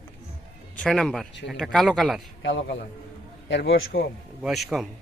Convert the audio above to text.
6 number, একটা কালো colour. কালো কালার, এর বয়স কম। বয়স কম।